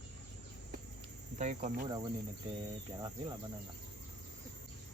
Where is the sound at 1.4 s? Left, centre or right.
Right.